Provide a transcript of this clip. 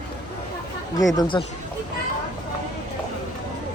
घे इथून, चल.